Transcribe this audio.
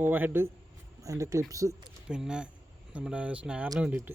Over head, അതിന്റെ clips, പിന്നെ നമ്മുടെ സ്നാറിന് വേണ്ടിയിട്ട്.